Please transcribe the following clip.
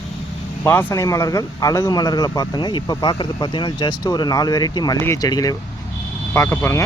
வாசனை மலர்கள், அழகு மலர்களை பார்த்துங்க. இப்போ பார்க்குறது பார்த்தீங்கன்னா ஜஸ்ட் ஒரு 4 வெரைட்டி மல்லிகை செடிகளை பார்க்க போகிறோங்க.